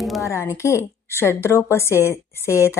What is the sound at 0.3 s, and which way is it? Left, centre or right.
A woman's voice, left.